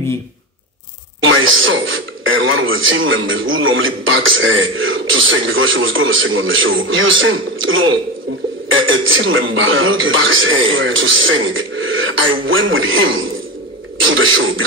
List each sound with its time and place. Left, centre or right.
1.2 s speech: right